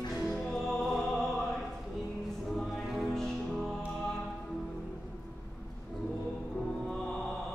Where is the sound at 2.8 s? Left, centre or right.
Centre.